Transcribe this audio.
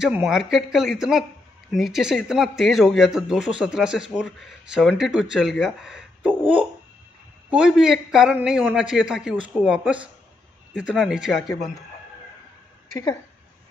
जब मार्केट कल इतना नीचे से इतना तेज़ हो गया तो 217 से 472 चल गया, तो वो कोई भी एक कारण नहीं होना चाहिए था कि उसको वापस इतना नीचे आके बंद होना, ठीक है।